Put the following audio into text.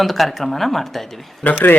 ಒಂದು ಕಾರ್ಯಕ್ರಮನ ಮಾಡ್ತಾ ಇದ್ದೀವಿ. ಡಾಕ್ಟ್ರೇ.